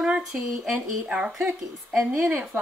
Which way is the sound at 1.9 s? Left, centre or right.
Centre.